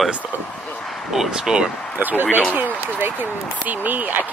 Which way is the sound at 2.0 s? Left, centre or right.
Right.